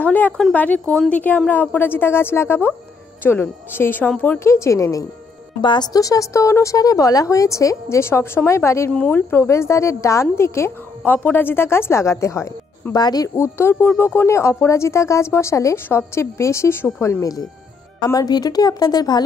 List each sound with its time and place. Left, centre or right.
0.0 s speech: centre